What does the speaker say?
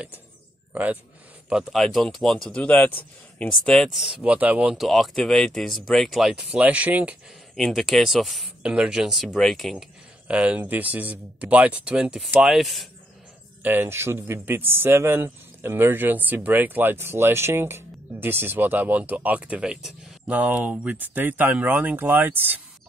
Right? But I don't want to do that. Instead, what I want to activate is brake light flashing in the case of emergency braking. And this is byte 25 and should be bit 7, emergency brake light flashing. This is what I want to activate. Now with daytime running lights,